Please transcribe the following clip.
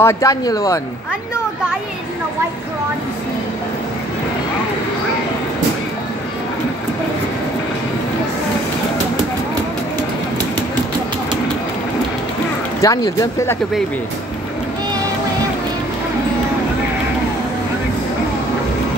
Oh, Daniel won. I know a guy is in a white karate suit. Daniel, don't play like a baby.